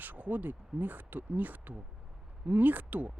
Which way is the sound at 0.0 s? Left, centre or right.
Right.